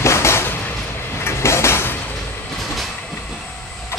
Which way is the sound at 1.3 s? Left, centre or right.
Left.